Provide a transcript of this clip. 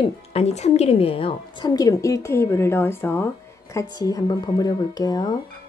아니 참기름이에요. 참기름 1테이블을 넣어서 같이 한번 버무려 볼게요.